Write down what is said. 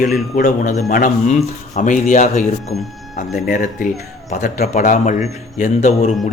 கூட உனது மனம் அமைதியாக இருக்கும். அந்த நேரத்தில் பதற்றப்படாமல் எந்த ஒரு